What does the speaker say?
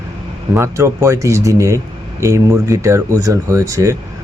মাত্র 35 দিনে এই মুরগিটার ওজন হয়েছে।